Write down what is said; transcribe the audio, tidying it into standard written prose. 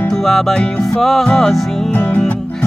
Catuaba e um forrozinho.